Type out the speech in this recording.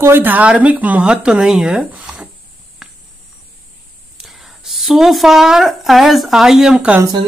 कोई धार्मिक महत्व नहीं है। So far as I am concern,